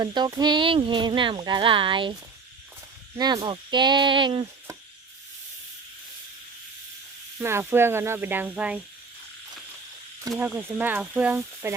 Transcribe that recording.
นตกแฮงแฮง น้ำก็หลาย น้ำออกแก้ง มาเอาเฟืองก่อนเนาะ ไปดังไฟ นี่เฮาก็สิมาเอาเฟืองไป